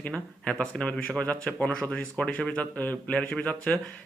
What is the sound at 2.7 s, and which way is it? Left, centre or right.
Speech, left.